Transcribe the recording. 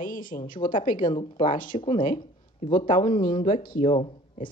Aí, gente, eu vou tá pegando o plástico, né? E vou tá unindo aqui, ó.